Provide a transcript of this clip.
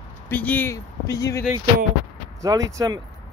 Pidi videjko, zahlíd jsem.